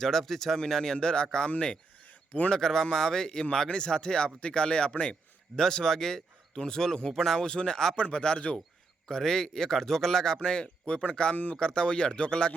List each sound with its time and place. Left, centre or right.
0.0 s a man's voice: centre; by 1.8 s left
2.5 s a man's voice: centre
7.9 s speech: left
9.0 s a man's voice: centre